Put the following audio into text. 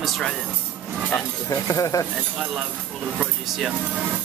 Australian, and I love all of the produce here.